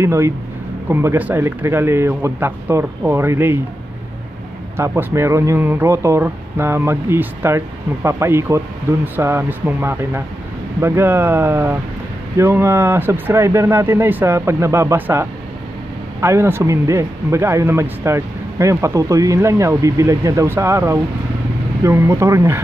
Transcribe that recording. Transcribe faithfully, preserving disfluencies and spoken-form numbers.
Solenoid, kumbaga sa electrical eh, yung contactor o relay. Tapos meron yung rotor na mag-i-start, magpapaikot dun sa mismong makina. Baga yung uh, subscriber natin na isa, pag nababasa, ayaw nang sumindi. Kumbaga ayaw na mag-start. Ngayon patutuyuin lang niya o bibilad niya daw sa araw yung motor niya.